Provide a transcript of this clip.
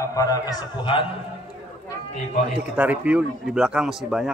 Para kesepuhan. Nanti kita review di belakang masih banyak.